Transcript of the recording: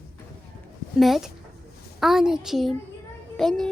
Met anneciğim. Beni.